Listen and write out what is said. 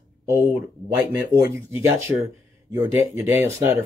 Old white men, or you got your Daniel Snyder.